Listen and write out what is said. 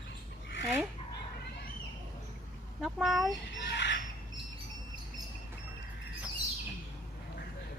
ไหน Nochmal.